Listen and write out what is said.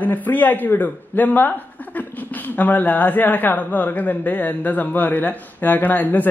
അതിനെ ഫ്രീ ആക്കി വിടും ഇല്ലമ്മ. നമ്മളെ ലാസി അവിടെ കടന്ന് ഉറങ്ങുന്നുണ്ട്. എന്താ സംഭവം അറിയില്ല. ഇതാക്കണ എല്ലാം.